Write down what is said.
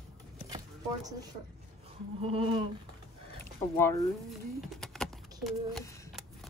Four to the front. A water. King.